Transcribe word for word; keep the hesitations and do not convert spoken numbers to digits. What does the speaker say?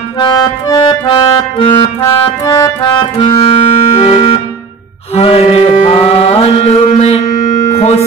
हर हाल में।